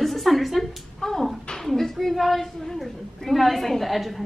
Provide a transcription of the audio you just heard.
This is Henderson. Oh, is Green Valley still Henderson? Green Valley's like the edge of Henderson.